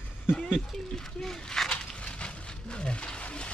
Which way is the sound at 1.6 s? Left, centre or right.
Centre.